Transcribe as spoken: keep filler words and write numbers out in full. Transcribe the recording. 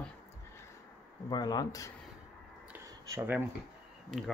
Vaillant și avem.